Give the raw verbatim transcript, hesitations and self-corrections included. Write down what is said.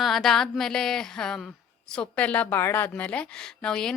ಅದಾದಮೇಲೆ ಸೊಪ್ಪೆಲ್ಲ ಬಾಡಾದ್ಮೇಲೆ ನಾವು ಏನು.